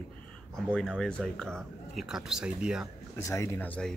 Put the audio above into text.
Ambayo inaweza ikatusaidia zaidi na zaidi.